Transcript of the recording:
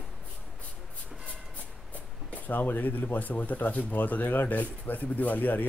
शाम हो जाएगी दिल्ली पहुँचते पहुँचते, ट्रैफिक बहुत हो जाएगा। दिल्ली वैसे भी दिवाली आ रही है।